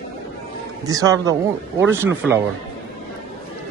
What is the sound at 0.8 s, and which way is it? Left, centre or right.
Speech, centre.